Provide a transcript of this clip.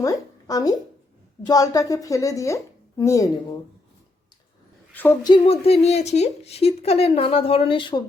আমি জলটাকে ফেলে দিয়ে নিয়ে নেব। সবজির মধ্যে নিয়েছি শীতকালের নানা ধরনের সবজি।